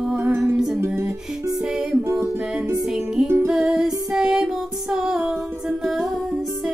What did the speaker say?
And the same old men singing the same old songs and the